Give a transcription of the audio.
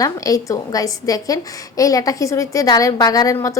এই তো গাইস দেখেন, এই লেটা খিচুড়িতে ডালের বাগারের মতো।